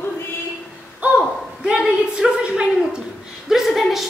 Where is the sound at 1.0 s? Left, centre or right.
Centre.